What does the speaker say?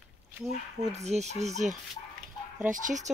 И вот здесь везде расчистил.